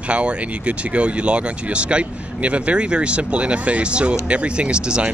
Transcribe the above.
Power and you're good to go. You log onto your Skype and you have a very, very simple interface, so everything is designed.